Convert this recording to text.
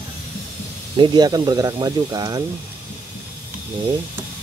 Ini dia akan bergerak maju kan. Nih.